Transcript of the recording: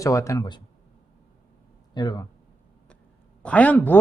왔다는 것입니다. 여러분, 과연